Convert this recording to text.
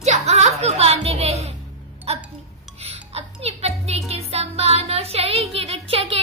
जो आपको बांधे हुए हैं। अपनी अपनी पत्नी के सम्मान और शरीर की रक्षा के।